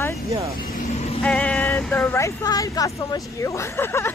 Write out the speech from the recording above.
Yeah. And the right side got so much earwax.